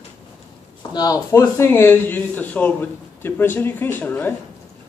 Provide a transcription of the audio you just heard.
Now, first thing is you need to solve differential equation, right?